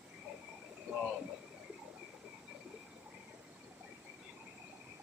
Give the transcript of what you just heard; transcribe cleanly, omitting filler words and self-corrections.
Oh.